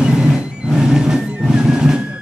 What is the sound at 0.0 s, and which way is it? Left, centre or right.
Music, centre.